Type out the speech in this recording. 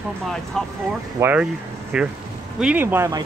For my top 4. Why are you here? What do you mean, why am I